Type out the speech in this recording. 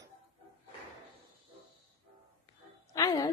არა.